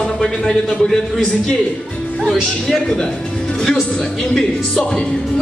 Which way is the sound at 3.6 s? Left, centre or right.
Centre.